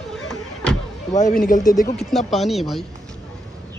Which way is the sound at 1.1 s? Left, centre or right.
Left.